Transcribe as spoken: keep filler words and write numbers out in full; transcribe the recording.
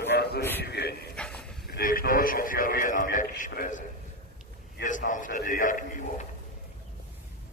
Bardzo zdziwieni, gdy ktoś ofiaruje nam jakiś prezent. Jest nam wtedy jak miło.